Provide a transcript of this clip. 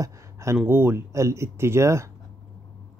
هنقول الاتجاه.